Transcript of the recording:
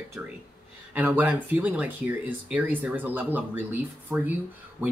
Victory. And what I'm feeling like here is, Aries, there is a level of relief for you when